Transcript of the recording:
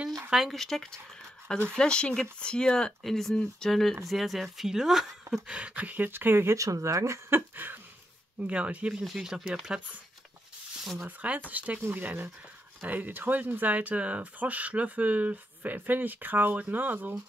Reingesteckt. Also Fläschchen gibt es hier in diesem Journal sehr, sehr viele. Kann ich euch jetzt schon sagen. Ja, und hier habe ich natürlich noch wieder Platz, um was reinzustecken. Wieder eine Holdenseite, Froschlöffel, Pfennigkraut, ne? Also.